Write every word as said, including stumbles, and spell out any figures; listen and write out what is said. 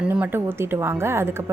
தண்ணி மட்டும் ஊற்றிட்டு வாங்க. அதுக்கப்புறம்.